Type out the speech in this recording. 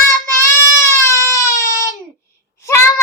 Amen.